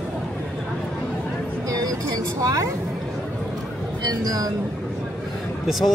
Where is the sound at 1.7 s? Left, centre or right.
Right.